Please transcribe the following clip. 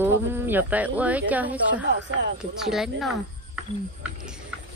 Giờ phải uống cho hết rồi. Chỉ lấy nó.